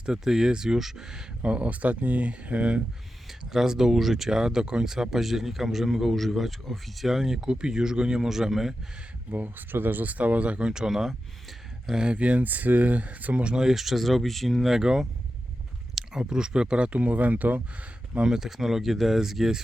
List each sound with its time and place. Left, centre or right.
0.0 s speech: centre
1.4 s speech: right
3.5 s speech: centre
9.3 s speech: right; by 10.8 s centre
10.8 s speech: centre
13.7 s speech: centre; by 17.6 s right
18.2 s speech: centre